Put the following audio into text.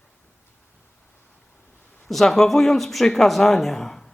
Zachowując przykazania.